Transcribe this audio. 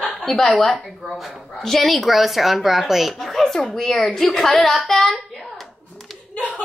You buy what? I grow my own broccoli. Jenny grows her own broccoli. You guys are weird. Do you cut it up then? Yeah. No.